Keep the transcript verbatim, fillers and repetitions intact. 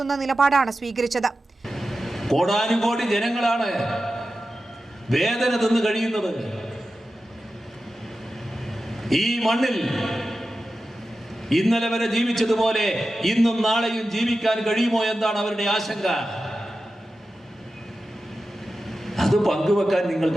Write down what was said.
നിലപാടാണ് സ്വീകരിച്ചത്. കോടാനുകോടി ജനങ്ങളാണ് വേദന തിന്ന് കഴിയുന്നത്. ഈ മണ്ണിൽ ഇന്നലെ വരെ ജീവിച്ചതുപോലെ ഇന്നും നാളെയും ജീവിക്കാൻ കഴിയുമോ എന്നാണ് അവരുടെ ആശങ്ക. അത് പങ്കുവെക്കാൻ നിങ്ങൾക്ക്.